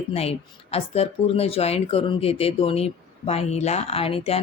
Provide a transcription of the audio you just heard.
नाही. अस्तर पूर्ण जॉईंट करून घेते दोन्ही बाहीला आणि त्या.